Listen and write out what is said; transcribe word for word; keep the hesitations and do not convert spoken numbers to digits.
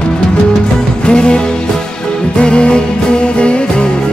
(no speech)